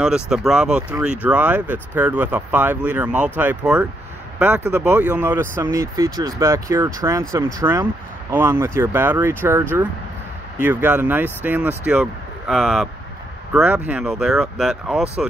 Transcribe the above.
Notice the Bravo 3 drive. It's paired with a 5-liter multi-port. Back of the boat, you'll notice some neat features back here. Transom trim along with your battery charger. You've got a nice stainless steel grab handle there that also